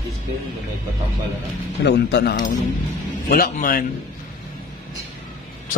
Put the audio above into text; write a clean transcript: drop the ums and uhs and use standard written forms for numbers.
Ispen na may patambal na. Wala unta na ako. Wala man.